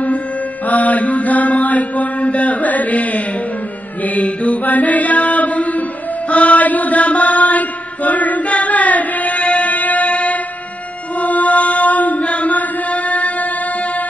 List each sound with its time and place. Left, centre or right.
0.7 s mantra: left
6.3 s chant: left